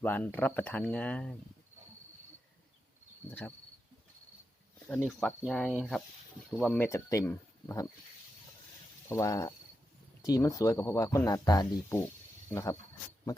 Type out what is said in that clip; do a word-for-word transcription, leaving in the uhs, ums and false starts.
หวานรับประทานง่าย นะครับ อันนี้ฝักใหญ่ครับคือว่าเม็ดจะเต็มนะครับ เพราะว่าที่มันสวยก็เพราะว่าคนหน้าตาดีปลูกนะครับมัน